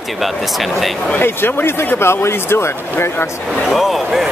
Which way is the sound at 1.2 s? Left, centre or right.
Left.